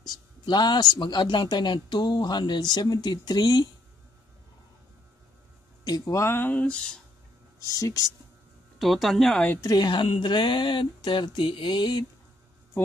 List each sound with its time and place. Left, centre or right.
0.0 s speech: left
5.9 s speech: left
6.2 s speech: left
6.5 s speech: centre
7.6 s speech: left
8.7 s speech: centre
9.6 s speech: left
9.8 s speech: left